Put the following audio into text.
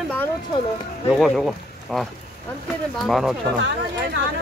15,000원. 요거. 아, 암깨는 15,000원.